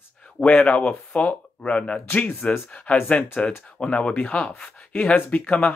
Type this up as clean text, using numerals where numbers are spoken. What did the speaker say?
where our forerunner, Jesus, has entered on our behalf. He has become a